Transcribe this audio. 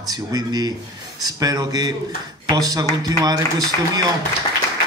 Quindi spero che possa continuare questo mio.